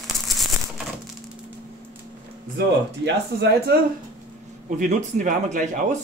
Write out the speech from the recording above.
So, die erste Seite. Und wir nutzen die Wärme gleich aus.